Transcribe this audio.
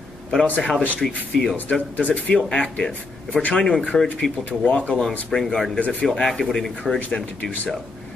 But also how the street feels. Does it feel active? If we're trying to encourage people to walk along Spring Garden, does it feel active? Would it encourage them to do so?